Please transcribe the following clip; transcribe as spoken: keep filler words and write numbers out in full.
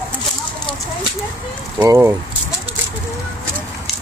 Oh.